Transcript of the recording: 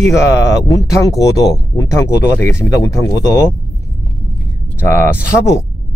여기가 운탄고도가 되겠습니다. 운탄고도. 자, 사북.